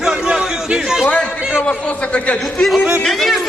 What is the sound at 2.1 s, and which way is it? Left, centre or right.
Speech, left.